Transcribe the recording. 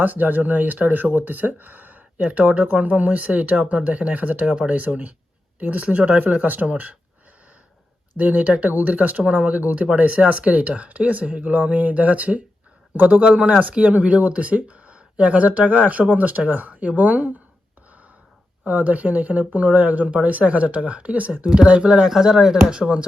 যার জন্য স্টারে শো করতেছে। একটা অর্ডার কনফার্ম হয়েছে, এটা আপনার দেখেন 1000 টাকা পাঠাইছে উনি, কিন্তু স্লিংশট রাইফেলের কাস্টমার। দেন এটা একটা গুলতির কাস্টমার আমাকে গুলতি পাঠাইছে আজকের এটা, ঠিক আছে। এগুলো আমি দেখাচ্ছি গতকাল, মানে আজকেই আমি ভিডিও করতেছি। 1000 টাকা, 150 টাকা, এবং দেখেন এখানে পুনরায় একজন পাঠাইছে 1000 টাকা, ঠিক আছে। দুইটা রাইফেলের 1000 আর এটার 150।